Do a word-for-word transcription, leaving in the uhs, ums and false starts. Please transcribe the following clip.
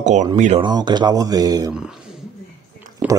Con Miro, ¿no? Que es la voz de... Por